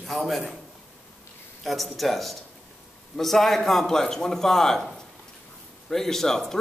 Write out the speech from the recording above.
How many? That's the test. Messiah complex, 1 to 5. Rate yourself.